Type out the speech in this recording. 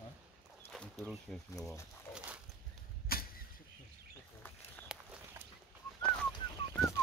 Nico rušie si nevolal.